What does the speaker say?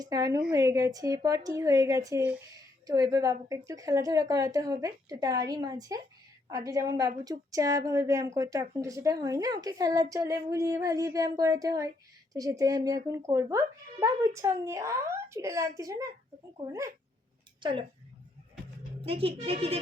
স্নানও হয়ে গেছে, পটি হয়ে গেছে। তো এবার বাবুকে একটু খেলাধুলা করাতে হবে। তো তারই মাঝে আগে যেমন বাবু চুপচাপভাবে ব্যায়াম করতো, এখন তো সেটা হয় না, ওকে খেলার চলে ভুলিয়ে ভালিয়ে ব্যায়াম করাতে হয়। তো সেটাই আমি এখন করব বাবুর সঙ্গে। চুলে লাগতেছে না, এরকম করো না। চলো দেখি দেখি।